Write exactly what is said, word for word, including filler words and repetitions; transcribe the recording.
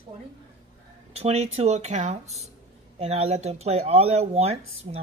twenty? twenty-two accounts, and I let them play all at once when I'm